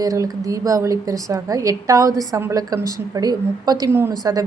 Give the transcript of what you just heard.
ஊழியர்களுக்கு தீபாவளி பரிசாக 8வது சம்பள கமிஷன் படி 33%